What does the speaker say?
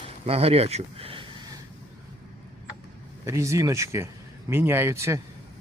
На гарячу. Резиночки міняються.